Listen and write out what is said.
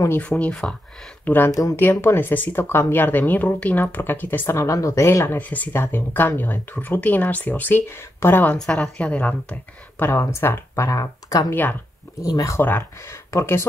Ni fu ni fa. Durante un tiempo necesito cambiar de mi rutina, porque aquí te están hablando de la necesidad de un cambio en tu rutina, sí o sí, para avanzar hacia adelante, para avanzar, para cambiar y mejorar. Porque eso